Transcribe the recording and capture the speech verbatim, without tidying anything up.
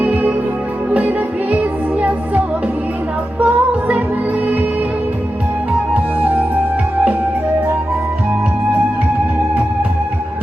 Лине пісня солов'їна по землі.